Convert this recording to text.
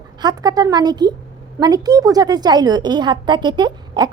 হাত কাটার মানে কি? মানে কি বোঝাতে চাইলো এই হাতটা কেটে? এক।